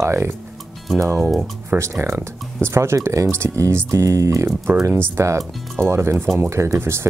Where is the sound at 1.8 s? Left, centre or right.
Right.